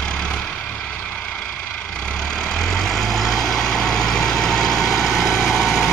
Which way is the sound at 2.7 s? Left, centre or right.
Centre.